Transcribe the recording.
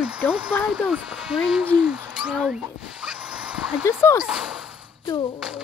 Don't buy those cringy helmets. I just saw a store.